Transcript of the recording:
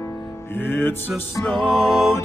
It's a snow.